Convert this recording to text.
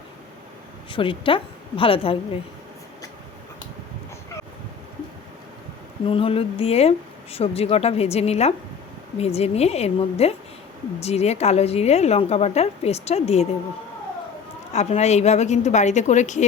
শরীরটা ভালো থাকবে। নুন হলুদ দিয়ে সবজি কটা ভেজে নিলাম। ভেজে নিয়ে এর মধ্যে জিরে, কালো জিরে, লঙ্কা বাটার পেস্টটা দিয়ে দেব। আপনারা এইভাবে কিন্তু বাড়িতে করে খেয়ে।